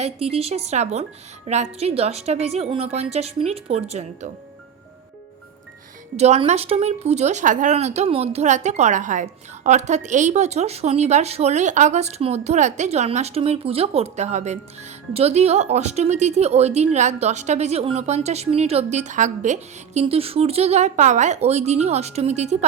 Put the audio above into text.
30শে শ্রাবণ রাত্রি 10টা বেজে 49 মিনিট পর্যন্ত। জন্মাষ্টমীর পুজো সাধারণত মধ্যরাতে করা হয়, অর্থাৎ এই বছর শনিবার 16ই আগস্ট মধ্যরাতে জন্মাষ্টমীর পুজো করতে হবে। যদিও অষ্টমী তিথি ওই দিন রাত 10টা বেজে 49 মিনিট অবধি থাকবে, কিন্তু সূর্যোদয় পাওয়ায় ওই দিনই অষ্টমী তিথি।